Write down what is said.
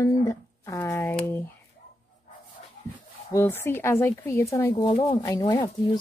And I will see as I create and I go along. I know I have to use